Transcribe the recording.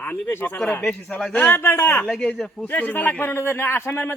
আমি বেশি চালাক। অক্করে বেশি চালাক যে। হ্যাঁ, বেটা। এর লাগি এই যে ফুস করে বেশি চালাক পারো না, আসামের।